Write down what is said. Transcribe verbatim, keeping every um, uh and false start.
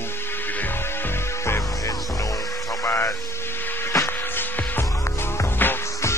Nigga, that bad patch, you know what I'm talking about? Nigga,